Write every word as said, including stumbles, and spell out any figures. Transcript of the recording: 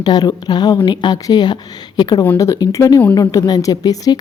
రా అవని, అక్షయ ఇక్కడ ఉండదు, ఇంట్లోనే ఉండుంటుందని చెప్పి శ్రీ.